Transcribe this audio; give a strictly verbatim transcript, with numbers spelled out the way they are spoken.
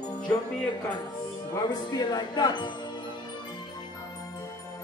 Jamaicans, why we stay like that?